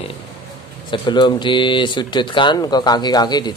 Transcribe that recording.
Sebelum disudutkan ke kaki-kaki.